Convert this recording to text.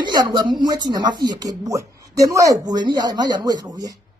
Emwi ya ne uwẹ mu ẹtin ne ma fi iyeke gbuẹ. De ne uwẹ wu emwi ya, emwa ya ne uwẹ rhovbiẹ.